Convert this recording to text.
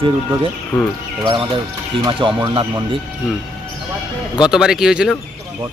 এর উদ্যোগে এবার আমাদের থিম আছে অমরনাথ মন্দির। গতবারে কি হয়েছিল? গত